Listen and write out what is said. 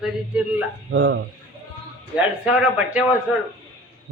ಕರೀತಿರ್ಲಿಲ್ಲ. 2000 ಬಟ್ಟೆ ಹೊಲ್ಸೋಳು.